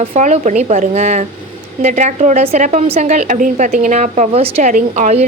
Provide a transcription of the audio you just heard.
Follow பண்ணி பாருங்கள். இந்த டிராக்டரோட சிறப்பம்சங்கள் அப்படின்னு பார்த்தீங்கன்னா power steering, oil.